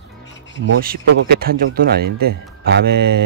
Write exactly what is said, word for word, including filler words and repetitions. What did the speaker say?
뭐 시뻘겋게 탄 정도는 아닌데 밤에.